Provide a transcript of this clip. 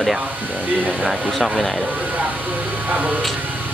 Đẹp. Hai chú sóc cái này đây.